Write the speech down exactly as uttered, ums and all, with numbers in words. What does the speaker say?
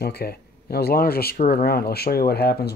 Okay, now as long as you're screwing around, I'll show you what happens.